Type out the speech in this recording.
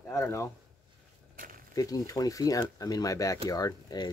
I don't know, 15, 20 feet, I'm in my backyard.